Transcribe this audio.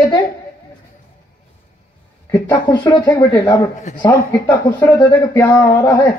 कहते कितना खूबसूरत है बेटे, सांप कितना खूबसूरत है, देखो प्यारा है।